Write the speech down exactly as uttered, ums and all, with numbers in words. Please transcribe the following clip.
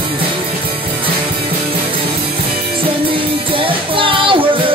Send me dead flowers.